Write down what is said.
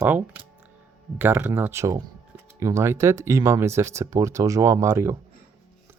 Garnacho United i mamy z FC Porto Joao Mario.